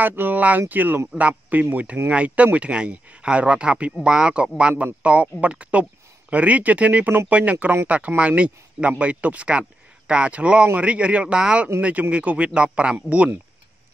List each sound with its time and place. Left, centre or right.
0.0 s speech: right